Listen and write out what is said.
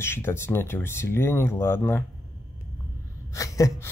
Защита от снятия усилений, ладно.